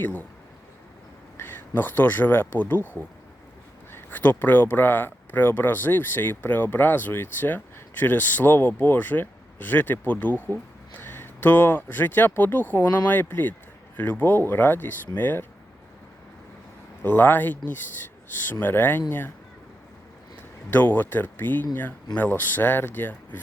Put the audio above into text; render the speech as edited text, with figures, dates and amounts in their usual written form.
Тілу. Но хто живе по духу, хто преобразився і преобразується через Слово Боже жити по духу, то життя по духу, воно має плід: любов, радість, мир, лагідність, смирення, довготерпіння, милосердя.